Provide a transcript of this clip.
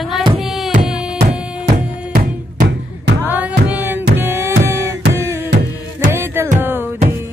Ahi. A min kiti nei talo ding.